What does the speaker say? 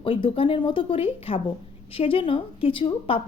ওই দোকানের মতো করেই খাবো। সেজন্য কিছু পাপড়।